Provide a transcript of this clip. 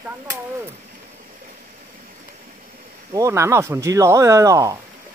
Ua, nas noj saum ntsis los los.